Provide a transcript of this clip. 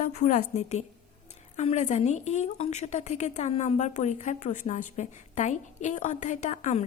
ভূরাজনীতি। আমরা জানি এই অংশটা থেকে 4 নাম্বার পরীক্ষায় প্রশ্ন আসবে, তাই এই অধ্যায়টা আমরা।